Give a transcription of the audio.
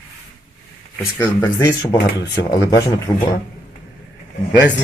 Ось так здається, що багато всього, але бачимо, труба без.